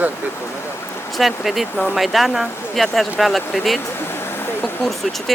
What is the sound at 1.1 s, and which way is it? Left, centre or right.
Speech, centre.